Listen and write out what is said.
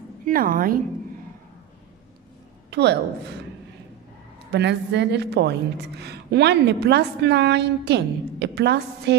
9 12، بنزل ال point. 1 plus 9 10 plus.